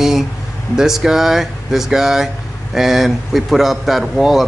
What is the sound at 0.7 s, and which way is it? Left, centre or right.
Speech, centre.